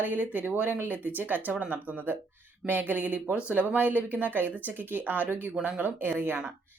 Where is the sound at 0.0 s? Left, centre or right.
Right.